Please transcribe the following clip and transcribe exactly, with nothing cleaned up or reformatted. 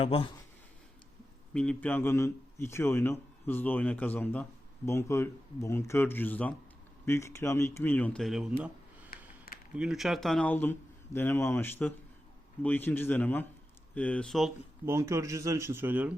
Merhaba. Milli Piyango'nun iki oyunu hızlı oyna kazandı. Bonkör, bonkör cüzdan. Büyük ikramiye iki milyon T L bunda. Bugün üçer tane aldım deneme amaçlı. Bu ikinci denemem. Ee, sol bonkör cüzdan için söylüyorum.